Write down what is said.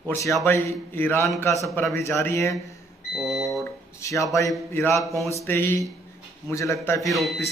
और शिहाब भाई ईरान का सफ़र अभी जारी है और शिहाब भाई इराक पहुंचते ही मुझे लगता है फिर ऑफिस।